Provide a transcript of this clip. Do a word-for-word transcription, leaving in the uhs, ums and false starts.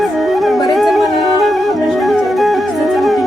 तर बरेच जण मला हा प्रश्न विचारतात की तुझं रुटीन.